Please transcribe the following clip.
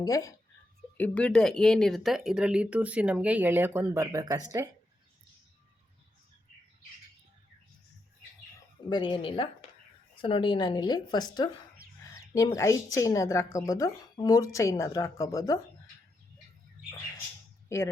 ನಮಗೆ ಈ ಬೀಡ್ ಏನಿರುತ್ತೆ ಇದರಲ್ಲಿ ತೂರಿಸಿ ನಮಗೆ ಎಳೆಯೋಕ್ಕೊಂದು ಬರಬೇಕಷ್ಟೆ, ಬೇರೆ ಏನಿಲ್ಲ. ಸೊ ನೋಡಿ, ನಾನಿಲ್ಲಿ ಫಸ್ಟು ನಿಮ್ಗೆ 5 ಚೈನ್ ಆದರೂ ಹಾಕ್ಕೋಬೋದು, 3 ಚೈನ್ ಆದರೂ ಹಾಕ್ಕೋಬೋದು. 2.